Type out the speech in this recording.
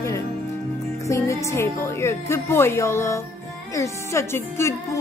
Gonna clean the table. You're a good boy, Yolo. You're such a good boy.